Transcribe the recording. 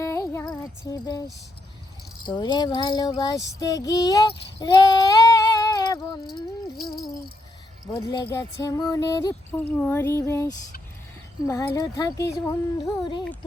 আছি বেশ। তোরে ভালোবাসতে গিয়ে রে বন্ধু বদলে গেছে মনের পরিবেশ। ভালো থাকিস বন্ধু রে।